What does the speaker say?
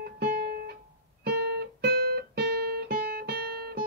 (no speech)